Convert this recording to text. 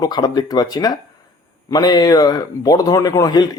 খারাপ দেখতে পাচ্ছি না, মানে বড় ধরনের কোনো হেলথ।